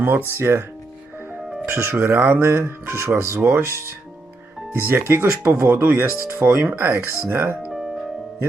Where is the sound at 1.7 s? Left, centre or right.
Right.